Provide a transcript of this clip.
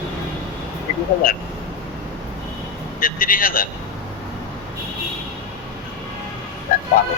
30,000, 33,000। ভালো।